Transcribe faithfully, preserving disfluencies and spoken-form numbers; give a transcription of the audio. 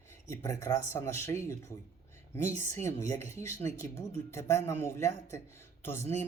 і прикраса на шию твою. Мій сину, як грішники будуть тебе намовляти, то з ними.